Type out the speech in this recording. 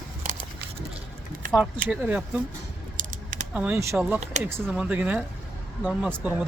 Farklı şeyler yaptım. Ama inşallah en kısa zamanda yine normal sporuma.